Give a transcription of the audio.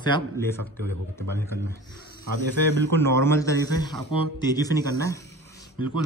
से आप ले सकते हो। देखो कितने बाल निकलना है, आप ऐसे बिल्कुल नॉर्मल तरीके से, आपको तेज़ी से नहीं करना है, बिल्कुल।